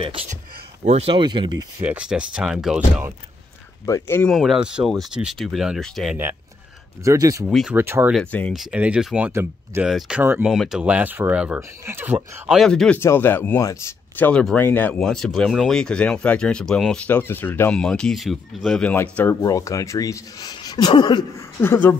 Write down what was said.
Fixed. Where it's always going to be fixed as time goes on. But anyone without a soul is too stupid to understand that. They're just weak, retarded things, and they just want the current moment to last forever. All you have to do is tell that once. Tell their brain that once subliminally, because they don't factor in subliminal stuff since they're dumb monkeys who live in like third world countries. Their